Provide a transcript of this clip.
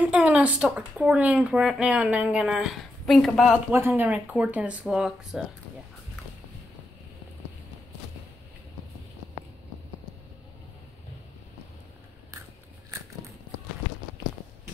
I'm gonna stop recording right now and I'm gonna think about what I'm gonna record in this vlog, so yeah.